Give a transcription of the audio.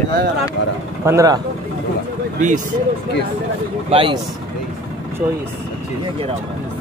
15, 20, 21, 22, 24।